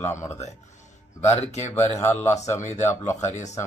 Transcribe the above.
मर्दे। बहरके बहरहाल अल्लाह से उम्मीद है आप लोग खैरियत से।